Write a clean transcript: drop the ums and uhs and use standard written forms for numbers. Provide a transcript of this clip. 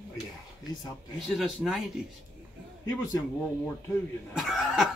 Yeah, he's up there. He's in his 90s. He was in World War II, you know.